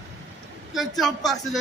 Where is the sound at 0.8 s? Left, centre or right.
Centre.